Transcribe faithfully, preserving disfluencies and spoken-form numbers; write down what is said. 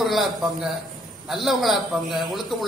இருப்பாங்க, நல்லவங்களா இருப்பாங்க, ஒழுக்கம்.